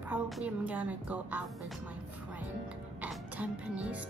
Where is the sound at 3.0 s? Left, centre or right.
Centre.